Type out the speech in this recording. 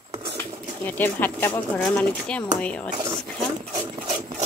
সিহঁতে ভাত খাব ঘৰৰ মানুহকেইটাই, মই অ'টছ খাম।